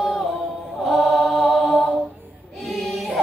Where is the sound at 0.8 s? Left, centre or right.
Centre.